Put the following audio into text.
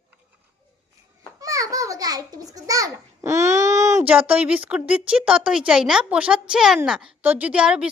মা, বাবাকে আরেকটু বিস্কুট দাও না। যতই বিস্কুট দিচ্ছি ততই চাই না, পোষাচ্ছে আর না। তোর যদি আরো।